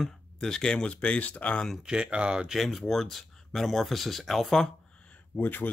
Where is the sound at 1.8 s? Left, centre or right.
Centre.